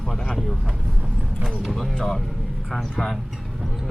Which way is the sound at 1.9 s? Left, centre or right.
Centre.